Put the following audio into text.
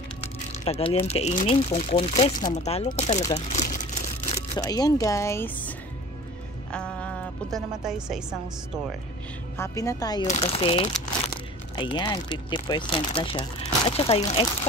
Tagal yan kainin kung contest na matalo ka talaga. So, ayan guys. Punta naman tayo sa isang store. Happy na tayo kasi ayan, 50% na siya. At saka yung extra